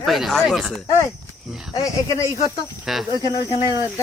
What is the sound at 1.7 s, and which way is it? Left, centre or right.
Speech, left.